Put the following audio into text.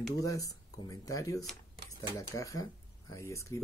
Dudas, comentarios, está la caja, ahí escriban.